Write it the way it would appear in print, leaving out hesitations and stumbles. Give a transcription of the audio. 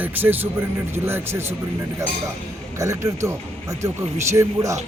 Excise superintendent, జిల్లా excise superintendent గారు కూడా కలెక్టర్తో ప్రతి ఒక్క విషయం కూడా.